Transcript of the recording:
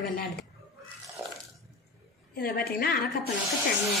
வெல்லம் எடுத்து இதில் பார்த்திங்கன்னா அரை கப் அளவுக்கு தண்ணி.